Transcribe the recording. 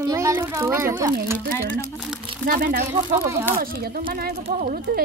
Ra bên đó có phố có là chỉ cho tôi bán ai có phố hồ lúc.